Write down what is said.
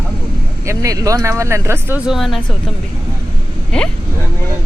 એમને લોનાવાલા રસ્તો જોવાના છો તમે, હે?